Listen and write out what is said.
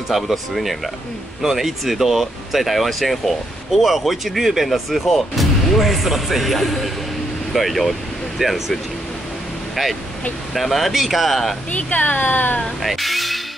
差不多10年了。那呢一直都在台湾生活，偶尔回去日本的时候，为什么这样？对，有这样的事情。哎，那么丽卡，丽卡，哎。